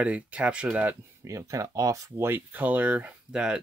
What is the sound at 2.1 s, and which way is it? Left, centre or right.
Speech, right.